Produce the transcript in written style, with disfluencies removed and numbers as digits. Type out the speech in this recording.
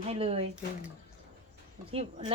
ให้เลย ที่